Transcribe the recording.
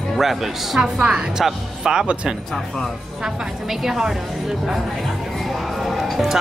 Rappers. Top 5. Top 5 or 10? Top 5. Top 5 to make it harder. Top